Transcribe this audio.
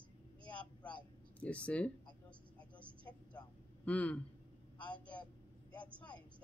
Mere pride. You see? I just stepped down. And there are times.